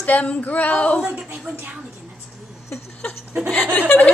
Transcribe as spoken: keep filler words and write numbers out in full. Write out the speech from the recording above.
Them grow. Oh, they, they went down again. That's good.